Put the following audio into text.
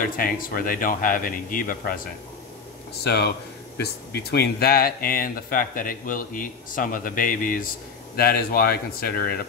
Tanks where they don't have any Gibba present. So this, between that and the fact that it will eat some of the babies, that is why I consider it a